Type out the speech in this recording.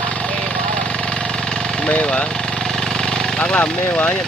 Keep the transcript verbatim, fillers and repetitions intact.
Mê quá. Bác làm mê quá hiện.